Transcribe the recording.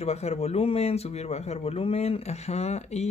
Bajar volumen, subir, bajar volumen, ajá, y